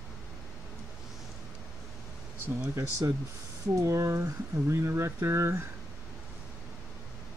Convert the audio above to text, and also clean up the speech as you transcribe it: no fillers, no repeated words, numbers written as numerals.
So like I said before, Arena Rector.